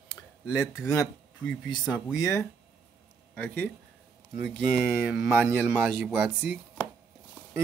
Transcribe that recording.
Les 30 plus puissants prières. Ok. Nou gen manyèl maji pratik.